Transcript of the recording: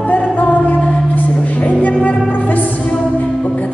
Per noia, chi se lo sceglie per professione, bocca.